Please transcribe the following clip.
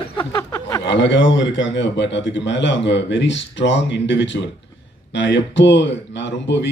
அவங்க அழகாகவும் இருக்காங்க, பட் அதுக்கு மேலே அவங்க very strong individual. நான் எப்போ நான் ரொம்ப